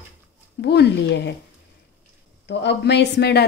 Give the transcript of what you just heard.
भून लिए हैं। तो अब मैं इसमें डाल।